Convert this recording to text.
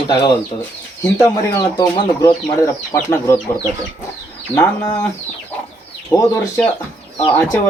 ಆಗವಲ್ತದ. ಇಂಥ ಮರಿಗಳನ್ನ ತೊಗೊಂಬಂದು ಗ್ರೋತ್ ಮಾಡಿದ್ರೆ ಪಟ್ನ ಗ್ರೋತ್ ಬರ್ತೈತೆ. ನಾನು ಹೋದ ವರ್ಷ ಆಚೆ.